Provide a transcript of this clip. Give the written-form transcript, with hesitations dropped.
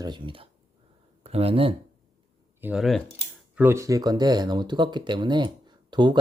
줍니다. 그러면은 이거를 불로 지질 건데 너무 뜨겁기 때문에 도우가.